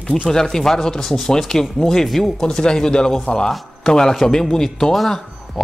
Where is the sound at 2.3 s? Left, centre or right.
Centre.